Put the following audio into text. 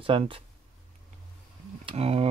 Cent.